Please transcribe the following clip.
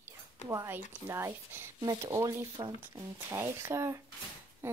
Wildlife met olifant en tijger.